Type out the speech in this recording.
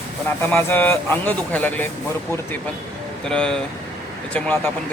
पण आता माझं अंग दुखायला लागले भरपूर ते पण, तर त्याच्यामुळं आता आपण.